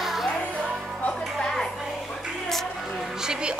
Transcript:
She be.